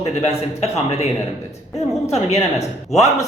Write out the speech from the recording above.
Dedi, ben seni tek hamlede yenerim dedi. Dedim komutanım yenemezsin. Var mı?